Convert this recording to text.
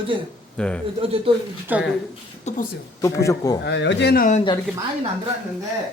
네. 어제 또 진짜 또 폈어요. 또 푸셨고. 아, 어제는 이제 이렇게 많이는 안 들어왔는데.